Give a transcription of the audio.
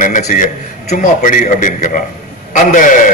என்ன செய்ய, சும்மா படி அப்படிங்கிறான். அந்த